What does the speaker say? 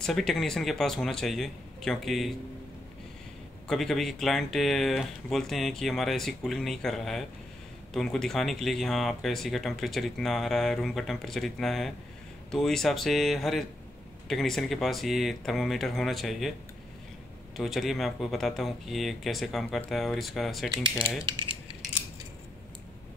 सभी टेक्नीशियन के पास होना चाहिए, क्योंकि कभी कभी क्लाइंट बोलते हैं कि हमारा एसी कूलिंग नहीं कर रहा है, तो उनको दिखाने के लिए कि हाँ आपका एसी का टेम्परेचर इतना आ रहा है, रूम का टेम्परेचर इतना है, तो इस हिसाब से हर टेक्नीशियन के पास ये थर्मोमीटर होना चाहिए। तो चलिए मैं आपको बताता हूँ कि ये कैसे काम करता है और इसका सेटिंग क्या है।